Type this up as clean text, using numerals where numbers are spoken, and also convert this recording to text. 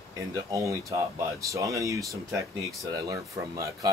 into only top buds. So I'm going to use some techniques that I learned from